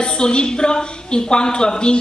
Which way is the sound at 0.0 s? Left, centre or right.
Left.